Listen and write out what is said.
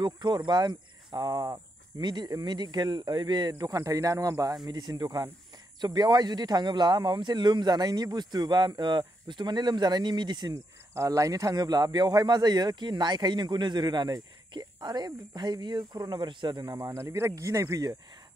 Doctor बा medical बे दखान थायोना, नङा होमबा, मेडिसिन दखान। स' बेयावहाय जुदि थाङोब्ला माबा मोनसे लोमजानायनि बुस्थु बा बुस्थु माने लोमजानायनि मेडिसिन लायनो थाङोब्ला बेयावहाय मा जायो कि नायखायो नोंखौ नोजोर होनानै कि आरे भाइ बियो कर'ना भाइरास जादों नामा होननानै बिराद गिनाय फैयो।